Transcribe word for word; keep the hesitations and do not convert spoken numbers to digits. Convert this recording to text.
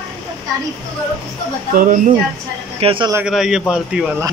तारीफ तो करो, कुछ तो बताओ। तो रोनू, अच्छा लगा। कैसा लग रहा है ये बाल्टी वाला?